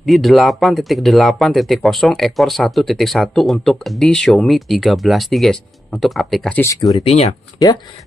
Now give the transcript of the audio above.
Di 8.8.0 ekor 1.1 untuk di Xiaomi 13 nih guys, untuk aplikasi security-nya ya.